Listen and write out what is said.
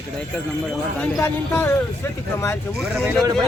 इकडे एकच नंबर व्यवहार झाले. निमता निमता शेती कमायचे.